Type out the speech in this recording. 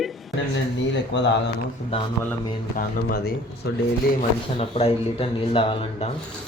నేను నీళ్ళు ఎక్కువ తాగాను, సో దానివల్ల మెయిన్ కారణం అది. సో డైలీ మనిషి అన్నప్పుడు 5 లీటర్ నీళ్ళు తాగాలంట.